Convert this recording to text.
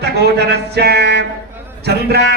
గోచరస్య చంద్ర.